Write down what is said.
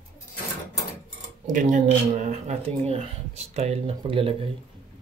Ganyan ang ating style na paglalagay.